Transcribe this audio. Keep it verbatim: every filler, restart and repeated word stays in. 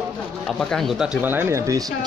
Apakah anggota dewan lain yang di